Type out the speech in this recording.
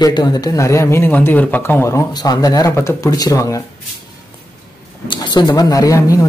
கேட்டு வந்துட்டு நிறையா மீனுங்க வந்து இவர் பக்கம் வரும். ஸோ அந்த நேரம் பார்த்து பிடிச்சிருவாங்க. ஸோ இந்த மாதிரி நிறையா மீன்.